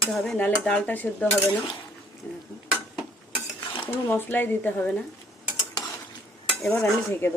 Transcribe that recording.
হবে, নাহলে ডালটা সেদ্ধ হবে না। কোনো মশলাই দিতে হবে না। এবার আমি ঢেকে দেবো।